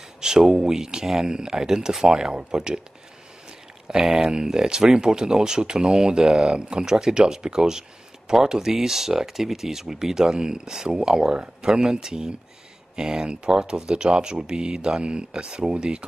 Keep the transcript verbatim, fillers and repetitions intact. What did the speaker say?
So we can identify our budget. And it's very important also to know the contracted jobs, because part of these activities will be done through our permanent team, and part of the jobs will be done through the